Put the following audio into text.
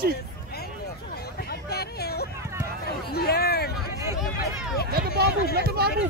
Up that hill. Learn. Let the ball move. Let the ball move.